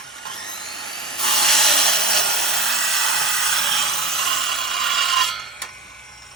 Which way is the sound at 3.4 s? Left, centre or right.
Right.